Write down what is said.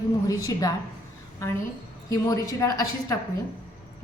ही मोहरीची डाळ आणि ही मोहरीची डाळ अशीच टाकूया.